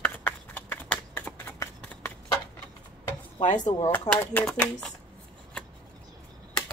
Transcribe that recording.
Why is the World card here, please?